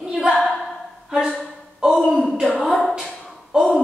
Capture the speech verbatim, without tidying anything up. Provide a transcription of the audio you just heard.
Ini juga harus omdat, om.